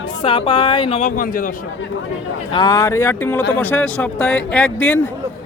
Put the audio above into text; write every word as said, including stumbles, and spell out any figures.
চাপাই নবাবগঞ্জে দর্শক। আর এই হাটটি মূলত বসে সপ্তাহে একদিন।